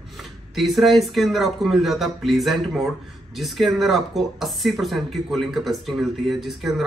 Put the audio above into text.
तीसरा इसके अंदर आपको मिल जाता है प्लीजेंट मोड, जिसके अंदर आपको 80% की कूलिंग कैपेसिटी मिलती है, जिसके अंदर।